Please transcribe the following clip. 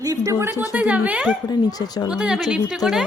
লিফটে করে কোথায় যাবে? লিফটে করে নিচে চলো। কোথায় যাবে লিফটে করে?